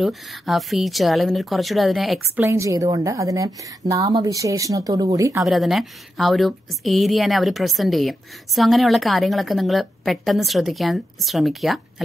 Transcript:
Feature അല്ലെങ്കിൽ കുറച്ചുകൂടി അതിനെ എക്സ്പ്ലെയിൻ ചെയ്തുകൊണ്ട് അതിനെ നാമവിശേഷണത്തോടു കൂടി അവരതിനെ ആ ഒരു ഏരിയനെ അവർ പ്രസന്റ് ചെയ്യും. സോ അങ്ങനെയുള്ള കാര്യങ്ങളൊക്കെ നിങ്ങൾ പെട്ടെന്ന് ശ്രദ്ധിക്കാൻ ശ്രമിക്കുക.